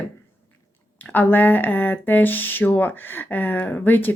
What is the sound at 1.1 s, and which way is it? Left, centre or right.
Speech, left.